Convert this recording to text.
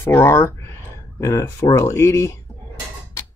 4R and a 4L80.